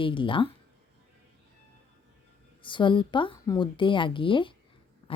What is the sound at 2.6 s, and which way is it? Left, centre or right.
A woman's voice, centre.